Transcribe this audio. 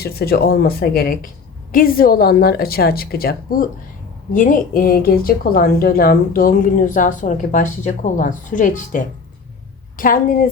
Şaşırtıcı olmasa gerek. Gizli olanlar açığa çıkacak. Bu yeni gelecek olan dönem, doğum gününüzden sonraki başlayacak olan süreçte kendiniz